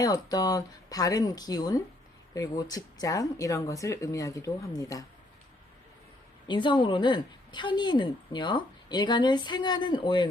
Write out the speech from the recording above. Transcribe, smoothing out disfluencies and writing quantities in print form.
어떤 바른 기운, 그리고 직장 이런 것을 의미하기도 합니다. 인성으로는 편인은요, 일간을 생하는 오행.